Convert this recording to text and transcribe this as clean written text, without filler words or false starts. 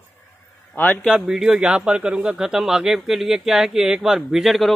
आज का वीडियो यहाँ पर करूँगा ख़त्म। आगे के लिए क्या है कि एक बार विजिट करो।